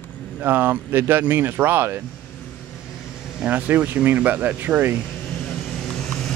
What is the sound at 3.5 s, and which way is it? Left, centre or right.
Speech, right.